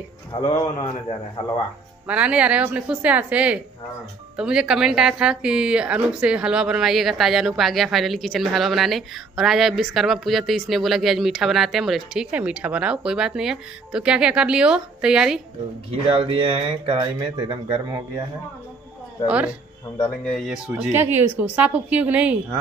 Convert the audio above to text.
हलवा बनाने जा रहे हैं, हलवा बनाने जा रहे हो अपने खुद से हाथ से? हाँ। तो मुझे कमेंट आया था कि अनूप से हलवा बनवाइएगा, ताज़ा अनूप आ गया फाइनली किचन में हलवा बनाने। और आज है विश्वकर्मा पूजा, तो इसने बोला कि आज मीठा बनाते हैं। बोले ठीक है मीठा बनाओ, कोई बात नहीं है। तो क्या क्या कर लियो तैयारी? तो घी डाल दिए हैं कढ़ाई में, तो एकदम गर्म हो गया है। तो और हम डालेंगे ये सूजी। क्या किए उसको, साफ उफ किए कि नहीं? हाँ।